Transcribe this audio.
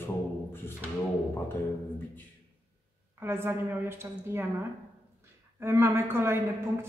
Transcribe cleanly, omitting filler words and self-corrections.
Naszą przysłowiową łopatę wbić. Ale zanim ją jeszcze wbijemy, mamy kolejny punkt.